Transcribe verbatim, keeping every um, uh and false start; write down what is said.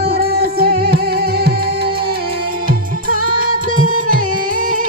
से हाथ में।